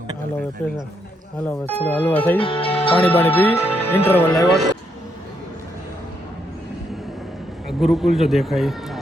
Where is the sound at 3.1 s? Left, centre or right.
Centre.